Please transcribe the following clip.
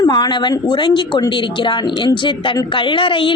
மாணவன் உறங்கிக் கொண்டிருக்கிறான் என்று தன் கல்லறையில்.